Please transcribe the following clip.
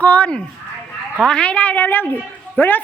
คน ขอให้ได้เร็วๆเร็วๆ